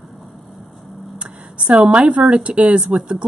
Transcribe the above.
So my verdict is with the